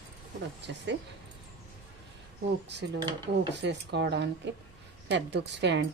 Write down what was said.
ఇప్పుడు వచ్చేసి ఊక్స్ వేసుకోవడానికి పెద్ద ఊక్స్ ప్యాంట్.